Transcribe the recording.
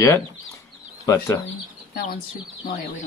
Yet, but Actually, that one's too. Oh yeah, we don't.